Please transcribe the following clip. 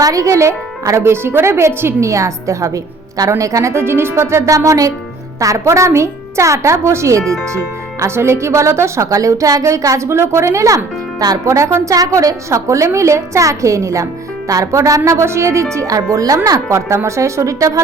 বাড়ি গেলে আরও বেশি করে বেডশিট নিয়ে আসতে হবে, কারণ এখানে তো জিনিসপত্রের দাম অনেক। তারপর আমি চাটা বসিয়ে দিচ্ছি। আসলে কি বলতো, সকালে উঠে আগে ওই কাজগুলো করে নিলাম, তারপর এখন চা করে সকলে মিলে চা খেয়ে নিলাম। তারপর রান্না বসিয়ে দিচ্ছি। আর বললাম না, কর্তামশাইয়ের শরীরটা ভালো।